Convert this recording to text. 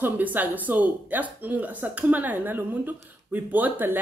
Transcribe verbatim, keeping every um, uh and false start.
Khombisa-ke, so saxhumana nalo muntu, we bought the.